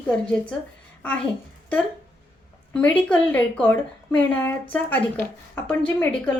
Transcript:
गरजेचं आहे. तर मेडिकल रेकॉर्ड मिळण्याचा अधिकार, आपण जे मेडिकल